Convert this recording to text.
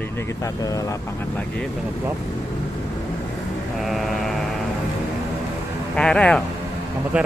Ini kita ke lapangan lagi untuk ngevlog KRL, Komuter.